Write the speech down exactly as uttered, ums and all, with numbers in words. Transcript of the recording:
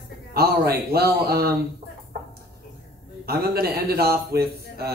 All right, well, um, I'm going to end it off with. Uh,